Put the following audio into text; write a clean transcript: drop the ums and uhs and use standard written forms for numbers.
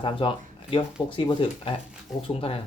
32เดี๋ยว64บ่ถึกเอ้ยหกสูงเท่าไหร่นะ